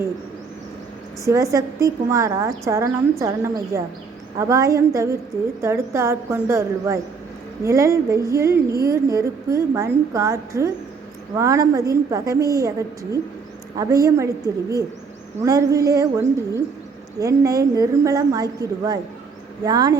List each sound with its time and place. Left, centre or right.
1.2 s speech: centre